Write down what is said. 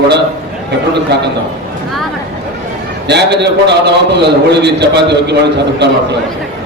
ಕೂಡ ಕಟ್ಕೊಂಡು ಸಾಕಂದ. ಯಾಕಂದ್ರೆ ಕೂಡ ಅವ್ರ ಹೋಳಿಗೆ ಚಪಾತಿ ಹೋಗಿ ಮಾಡಿ ಚಂದ ಊಟ ಮಾಡ್ತಾರೆ.